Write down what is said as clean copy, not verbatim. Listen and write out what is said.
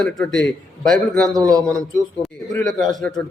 Bible గ్రంథంలో మనం చూస్తూ హెబ్రీయులకు రాసినటువంటి.